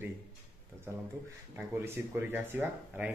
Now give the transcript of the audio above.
ତ ଚାଲନ୍ତୁ, ତାଙ୍କୁ ରିସିଭ୍ କରିକି ଆସିବା।